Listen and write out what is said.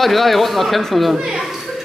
Drei Runden noch kämpfen und dann.